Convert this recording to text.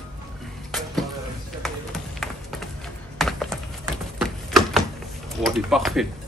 Oh, lé parfé.